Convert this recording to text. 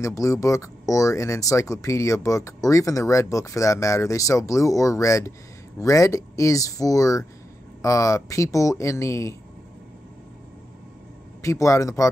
The blue book or an encyclopedia book, or even the red book for that matter. They sell blue or red. Red is for people out in the